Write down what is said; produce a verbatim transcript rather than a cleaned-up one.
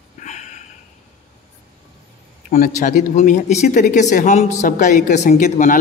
अनाच्छादित भूमि है। इसी तरीके से हम सबका एक संकेत बना।